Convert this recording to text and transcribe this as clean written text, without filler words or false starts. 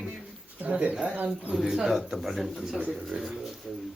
అంతేనా?